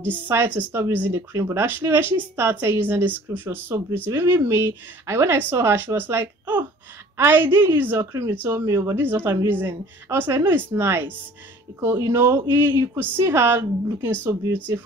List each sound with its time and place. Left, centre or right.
0.0 s a woman's voice: right
3.3 s a woman's voice: right